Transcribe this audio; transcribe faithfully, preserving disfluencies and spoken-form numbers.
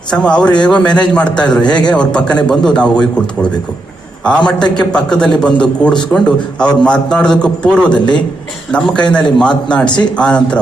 ಸಮ ಅವರು ಹೇಗೋ ಮ್ಯಾನೇಜ್ ಮಾಡ್ತಾ ಇದ್ರು. ಹೇಗೆ ಅವ್ರ ಪಕ್ಕನೆ ಬಂದು ನಾವು ಹೋಗಿ ಕುಳಿತುಕೊಳ್ಬೇಕು. ಆ ಮಟ್ಟಕ್ಕೆ ಪಕ್ಕದಲ್ಲಿ ಬಂದು ಕೂಡಿಸ್ಕೊಂಡು ಅವ್ರು ಮಾತನಾಡೋದಕ್ಕೂ ಪೂರ್ವದಲ್ಲಿ ನಮ್ಮ ಕೈನಲ್ಲಿ ಮಾತನಾಡಿಸಿ ಆ ನಂತರ.